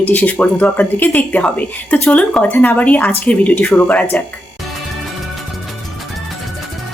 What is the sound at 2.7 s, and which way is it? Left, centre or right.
A woman's voice, left.